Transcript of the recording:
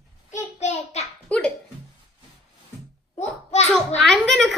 So I'm gonna